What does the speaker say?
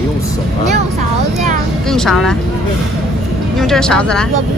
用手啊。你用勺子呀？给你勺来，你用这个勺子来。我不。